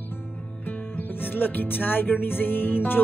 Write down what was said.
With his lucky tiger and his angel.